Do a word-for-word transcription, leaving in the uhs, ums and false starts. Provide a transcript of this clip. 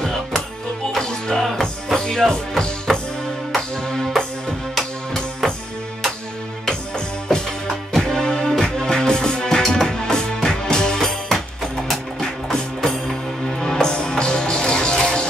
Pakko puustaa. Fucking hell.